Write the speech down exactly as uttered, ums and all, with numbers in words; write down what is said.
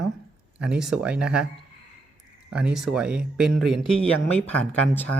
อันนี้สวยนะคะ อันนี้สวยเป็นเหรียญที่ยังไม่ผ่านการใช้